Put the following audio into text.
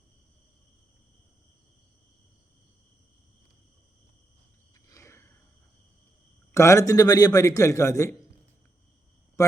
കാലത്തിന്റെ വലിയ പരിക്കേൽക്കാതെ.